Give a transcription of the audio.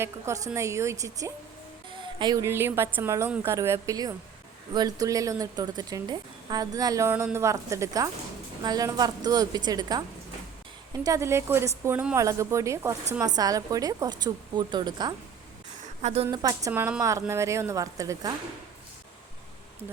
കുറച്ച് നെയ്യ് ഒഴിച്ചിട്ട് ആ ഉള്ളിയും പച്ചമുളകും കറിവേപ്പിലയും വെളുത്തുള്ളിയെല്ലാം ഒന്ന് ഇട്ട് കൊടുത്തിട്ടുണ്ട്. അത് നല്ലോണം ഒന്ന് വറുത്തെടുക്കാം. നല്ലോണം വറുത്ത് വേവിപ്പിച്ചെടുക്കാം. എന്നിട്ട് അതിലേക്ക് ഒരു സ്പൂണ് മുളക് പൊടി, കുറച്ച് മസാലപ്പൊടി, കുറച്ച് ഉപ്പ് ഇട്ട് കൊടുക്കാം. അതൊന്ന് പച്ചമണം മാറുന്നവരെ ഒന്ന് വറുത്തെടുക്കാം.